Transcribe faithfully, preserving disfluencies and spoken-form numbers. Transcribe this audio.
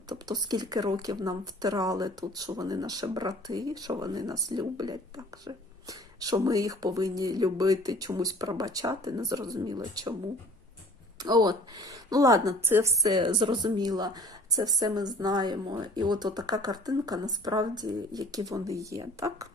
Тобто скільки років нам втирали тут, що вони наші брати, що вони нас люблять, так же, що ми їх повинні любити, чомусь пробачати, незрозуміло чому. От. Ну ладно, це все зрозуміло, це все ми знаємо. І от така картинка насправді, які вони є, так?